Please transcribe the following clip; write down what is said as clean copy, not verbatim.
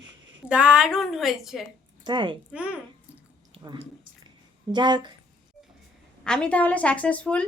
দারুণ হয়েছে। তাই? হুম। যাই হোক, আমি তাহলে সাকসেসফুল।